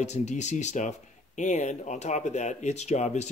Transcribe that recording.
And DC stuff. And on top of that, its job is